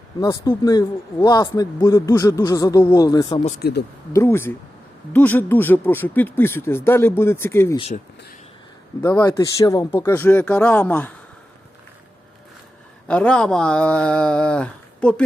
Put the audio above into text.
Наступний власник буде дуже-дуже задоволений самоскидом. Друзі, дуже-дуже прошу, підписуйтесь, далі буде цікавіше. Давайте ще вам покажу, яка рама. Рама по